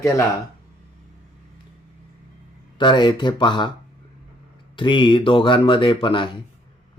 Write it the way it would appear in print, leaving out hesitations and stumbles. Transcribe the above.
केला तर येथे पहा, थ्री दोघांमध्ये पण आहे.